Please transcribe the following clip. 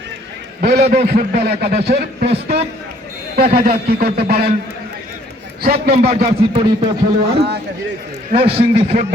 Bhairab football একাদশের প্রস্তুত, দেখা যাক কি করতে পারেন। 7 নম্বর জার্সি পরিহিত খেলোয়াড় নরসিংদী ফুটবল।